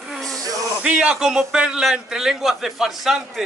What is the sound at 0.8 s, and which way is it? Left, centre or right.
A man's voice, centre.